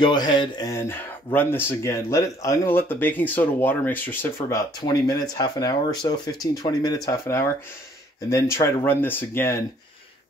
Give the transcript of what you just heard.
Go ahead and run this again. I'm going to let the baking soda water mixture sit for about 20 minutes, half an hour or so, 15, 20 minutes, half an hour, and then try to run this again.